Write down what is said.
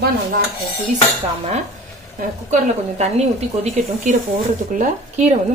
ரொம்ப நல்லாயிருக்கும் புளி சேர்க்காம. குக்கரில் கொஞ்சம் தண்ணி ஊற்றி கொதிக்கட்டும். கீரை போடுறதுக்குள்ளே கீரை வந்து.